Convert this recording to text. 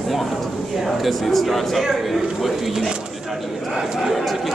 Want, because it starts off with what do you want and how do you articulate.